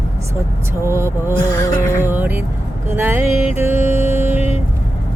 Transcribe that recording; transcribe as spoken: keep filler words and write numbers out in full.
서쳐버린 그날들.